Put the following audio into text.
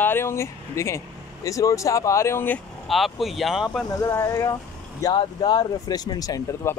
आ रहे होंगे, देखें इस रोड से आप आ रहे होंगे, आपको यहाँ पर नज़र आएगा यादगार रिफ़्रेशमेंट सेंटर। तो।